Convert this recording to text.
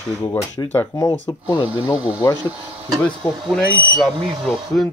De gogoașă. Uite, acum o să pună din nou gogoașă și vezi că o pune aici, la mijloc,